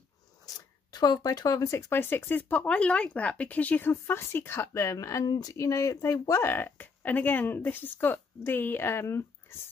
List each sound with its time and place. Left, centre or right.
0.6 s speech: left
2.6 s speech: centre
3.8 s speech: left
5.2 s speech: left
5.5 s speech: left